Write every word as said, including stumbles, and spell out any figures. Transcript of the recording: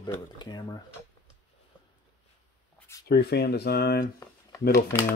Bit with the camera. Three fan design, middle fan.